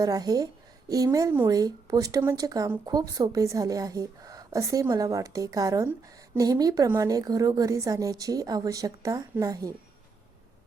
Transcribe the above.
आहे, ईमेलमुळे पोस्टमनचे काम खूप सोपे झाले आहे असे मला वाटते, कारण नेहमीप्रमाणे घरोघरी जाण्याची आवश्यकता नाही.